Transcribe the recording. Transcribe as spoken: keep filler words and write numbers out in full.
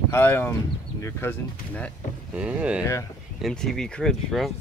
Hi, um, your cousin, Matt. Yeah. Yeah. M T V Cribs, bro.